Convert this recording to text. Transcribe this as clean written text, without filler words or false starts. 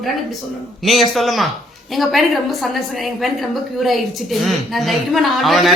இப்படி சொல்லணும். நீங்க சொல்லுமா. எங்க பையனுக்கு ரொம்ப சந்தோஷம். எங்க பையனுக்கு ரொம்ப கியூர் ஆயிருச்சு டெங்கு. நான் தைரியமா 4 அவன்.